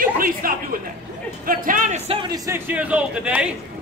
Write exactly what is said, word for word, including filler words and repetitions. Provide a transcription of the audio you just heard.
You please stop doing that. The town is seventy-six years old today.